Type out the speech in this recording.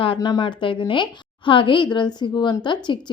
ಸಾರನ್ನ ಮಾಡ್ತಾಯಿದ್ದೀನಿ. ಹಾಗೆ ಇದರಲ್ಲಿ ಸಿಗುವಂಥ ಚಿಕ್ಕ.